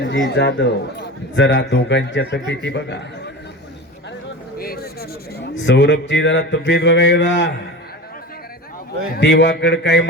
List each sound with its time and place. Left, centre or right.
0.0 s a man's voice: left
4.5 s a sound: left
5.6 s a man's voice: left
9.1 s a man's voice: left